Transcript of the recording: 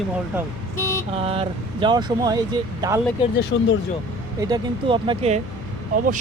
মহলটাও। আর যাওয়ার সময় এই যে ডাল লেকের যে সৌন্দর্য, এটা কিন্তু আপনাকে অবশ্যই।